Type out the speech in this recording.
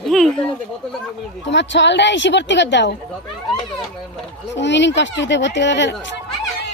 তোমার ছলটা এসে ভর্তি করে দাও। তুমি কষ্ট হতে ভর্তি করে।